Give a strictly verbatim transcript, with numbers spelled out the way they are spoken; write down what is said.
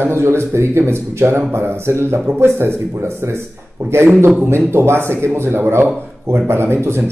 Yo les pedí que me escucharan para hacerles la propuesta de Esquipulas tres, porque hay un documento base que hemos elaborado con el Parlamento Central.